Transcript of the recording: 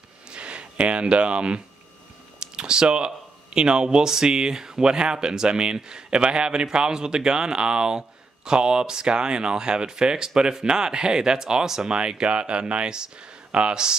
And so, you know, we'll see what happens. I mean, if I have any problems with the gun, I'll call up SCCY and I'll have it fixed. But if not, hey, that's awesome. I got a nice